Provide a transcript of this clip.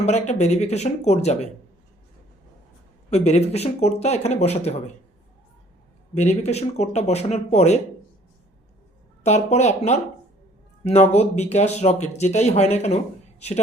নাম্বারে একটা verification code যাবে, ওই ভেরিফিকেশন কোডটা এখানে বসাতে হবে। ভেরিফিকেশন কোডটা বসানোর পরে তারপরে আপনার নগদ, বিকাশ, রকেট যেটাই হয় না কেন সেটা।